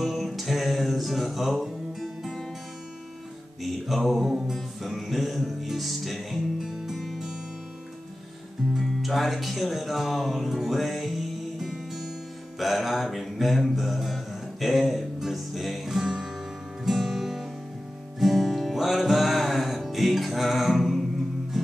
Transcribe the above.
Tears a hole, the old familiar sting. Try to kill it all away, but I remember everything. What have I become?